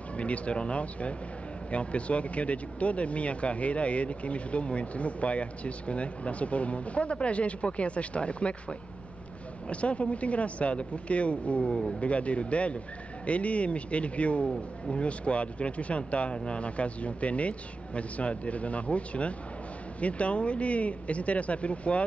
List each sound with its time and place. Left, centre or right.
0.2 s speech: left